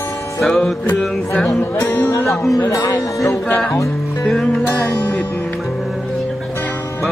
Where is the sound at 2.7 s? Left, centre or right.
Left.